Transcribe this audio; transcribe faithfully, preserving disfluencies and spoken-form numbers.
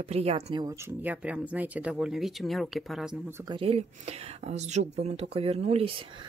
Приятный очень. Я прям, знаете, довольна. Видите, у меня руки по-разному загорели. С Джуббы мы только вернулись.